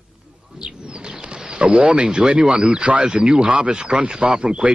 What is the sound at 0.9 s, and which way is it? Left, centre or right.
Speech, right.